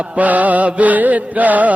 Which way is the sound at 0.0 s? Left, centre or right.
Right.